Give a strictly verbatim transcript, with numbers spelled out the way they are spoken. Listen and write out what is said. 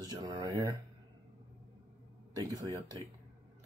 This gentleman right here. Thank you for the update.